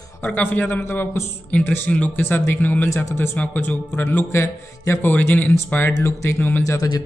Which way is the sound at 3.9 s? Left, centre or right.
Left.